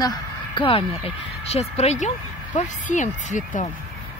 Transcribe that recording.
Камерой. Сейчас пройдем по всем цветам.